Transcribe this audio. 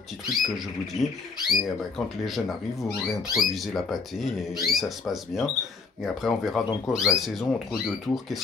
Petit truc que je vous dis, et quand les jeunes arrivent, vous réintroduisez la pâtée et ça se passe bien. Et après, on verra dans le cours de la saison, entre deux tours, qu'est-ce